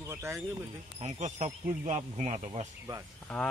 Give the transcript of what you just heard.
बताएंगे, मैं हमको सब कुछ आप घुमा दो बस। बस।